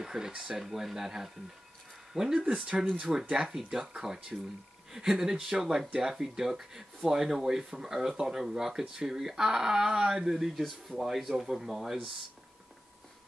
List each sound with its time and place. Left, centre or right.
0.0 s speech: centre